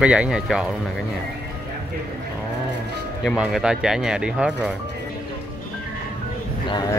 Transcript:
Cái dãy nhà trọ luôn nè cả nhà. Nhưng mà người ta trả nhà đi hết rồi. Đấy.